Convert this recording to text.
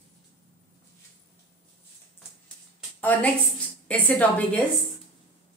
Our next essay topic is